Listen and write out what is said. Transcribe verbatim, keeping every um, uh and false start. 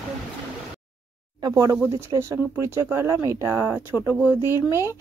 এটা বড় বৌদির ছেলের সঙ্গে পরিচয় করলাম, এটা ছোট বৌদির মেয়ে।